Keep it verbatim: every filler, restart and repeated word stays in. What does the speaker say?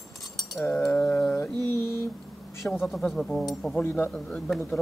E, I się za to wezmę po, powoli, na, będę to